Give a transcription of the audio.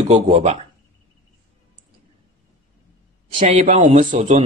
国国吧。像一般我们手中。